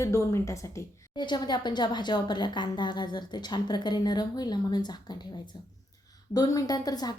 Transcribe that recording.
2 मिनिटासाठी. याच्यामध्ये आपण ज्या भाज्या वापरल्या, कांदा, गाजर, ते छान प्रकारे नरम होईल ना म्हणून झाकण ठेवायचं. 2 मिनिटांनंतर झाकण.